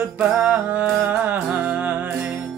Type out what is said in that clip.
Goodbye.